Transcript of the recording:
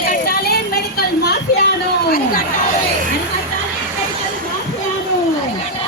అరికట్టాలి మెడికల్ మాఫియాను, అరికట్టాలి మెడికల్ మాఫియాను.